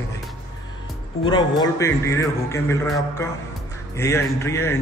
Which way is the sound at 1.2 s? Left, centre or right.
Centre.